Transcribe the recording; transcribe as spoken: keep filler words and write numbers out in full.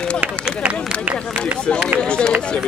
Excellent.